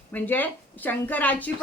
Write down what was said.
म्हणजे शंकराची.